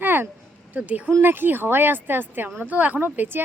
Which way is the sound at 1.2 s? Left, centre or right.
Right.